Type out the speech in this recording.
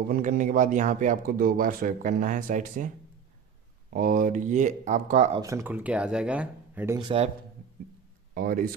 Open करने के बाद यहाँ पे आपको दो बार स्वाइप करना है साइड से और ये आपका ऑप्शन खुल के आ जाएगा हेडिंग्स ऐप। और इस।